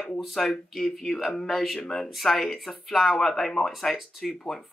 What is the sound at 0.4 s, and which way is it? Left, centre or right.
Speech, centre.